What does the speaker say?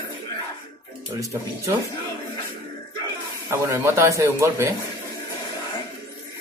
Dobles caprichos. Ah, bueno, he matado a ese de un golpe, ¿eh?